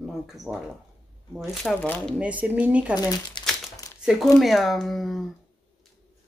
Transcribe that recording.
Donc voilà. Ouais, ça va. Mais c'est mini quand même. C'est comme.